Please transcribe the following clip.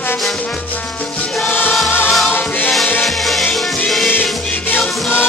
Alguém disse que eu sou.